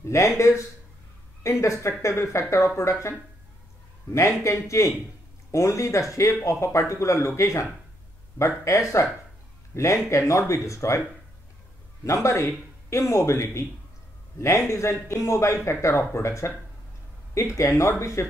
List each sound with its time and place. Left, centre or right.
0.5 s speech: left
4.4 s speech: left
12.0 s speech: left
14.7 s speech: left